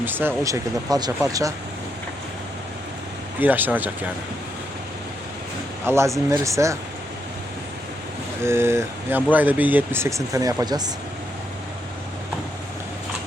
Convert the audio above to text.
O şekilde parça parça ilaçlanacak yani. Allah izin verirse yani burayı da bir 70-80 tane yapacağız.